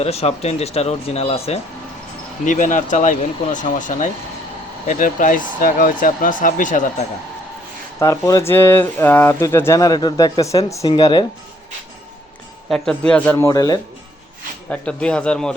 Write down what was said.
সব transistor original আছে, নিবেন আর চালাইবেন, কোনো সমস্যা নাই। এটার প্রাইস রাখা হয়েছে আপনার 26,000 টাকা। তারপরে যে দুইটা জেনারেটর দেখতেছেন সিঙ্গারের, একটা 2000 মডেলের, একটা 2000 মডেল।